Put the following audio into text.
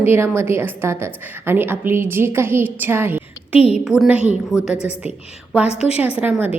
मंदिरामध्ये असतातच आणि आपली जी काही इच्छा आहे ती पूर्णही होतच असते. वास्तुशास्त्रामध्ये.